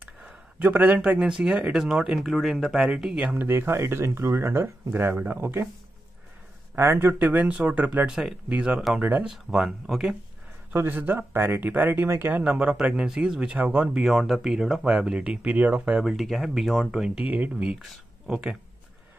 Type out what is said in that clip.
जो present pregnancy है, it is not included in the parity, ये हमने देखा, it is included under gravida. Okay, and जो twins और triplets है, these are counted as one. Okay, so this is the parity. Parity में क्या है, number of pregnancies which have gone beyond the period of viability. Period of viability क्या है, beyond 28 weeks. Okay.